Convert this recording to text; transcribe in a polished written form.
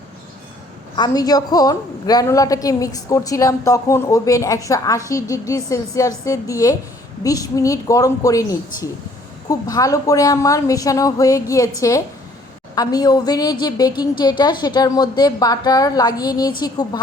আমি যখন গ্র্যানোলাটাকে মিক্স করছিলাম তখন ওভেন 180 ডিগ্রি সেলসিয়াসে দিয়ে 20 মিনিট গরম করে নিচ্ছি। খুব ভালো করে আমার মেশানো হয়ে গিয়েছে। আমি ওভেনে যে বেকিং ট্রেটা সেটার মধ্যে বাটার লাগিয়ে নিয়েছি খুব।